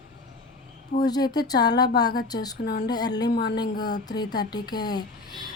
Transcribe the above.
పూజ అయితే చాలా బాగా చేసుకున్నామండి. Early morning 3:30కే.